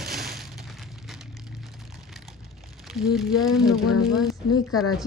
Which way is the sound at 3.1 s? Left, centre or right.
Centre.